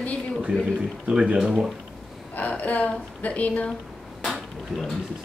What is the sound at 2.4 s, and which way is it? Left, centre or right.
A woman's voice, left.